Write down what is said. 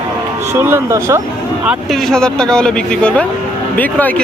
শুনলেন দর্শক, 38,000 টাকা হলে বিক্রি করবে। বিক্রয়।